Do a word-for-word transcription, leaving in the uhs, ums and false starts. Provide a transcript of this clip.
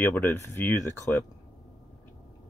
Be able to view the clip.